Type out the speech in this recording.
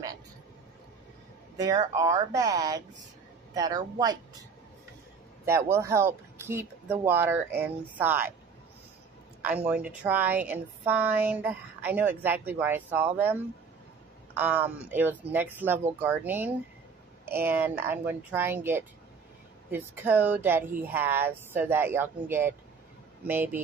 There are bags that are white that will help keep the water inside. I'm going to try and find, I know exactly where I saw them. It was Next Level Gardening, and I'm going to try and get his code that he has so that y'all can get maybe.